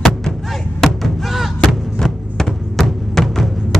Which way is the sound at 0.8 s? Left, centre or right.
Centre.